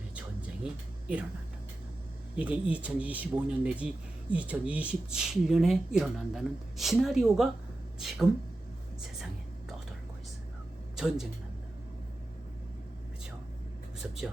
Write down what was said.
전쟁이 일어난답니다. 이게 2025년 내지 2027년에 일어난다는 시나리오가 지금 세상에 떠돌고 있어요. 전쟁 난다. 그렇죠? 무섭죠?